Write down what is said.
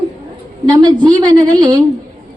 ನಮ್ಮ ಜೀವನದಲ್ಲಿ.